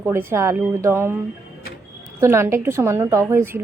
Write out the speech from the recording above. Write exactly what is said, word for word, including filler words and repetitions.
করেছে আলুর দম। তো নানটা একটু সামান্য টক হয়েছিল।